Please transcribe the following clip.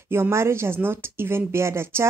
Your marriage has not even bared a child.